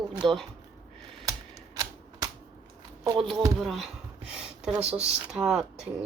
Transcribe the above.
O dobra. Teraz ostatni.